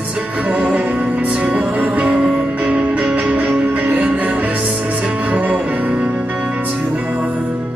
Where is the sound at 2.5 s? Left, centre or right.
Right.